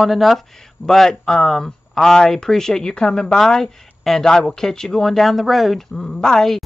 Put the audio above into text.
Enough, but I appreciate you coming by, and I will catch you going down the road. Bye.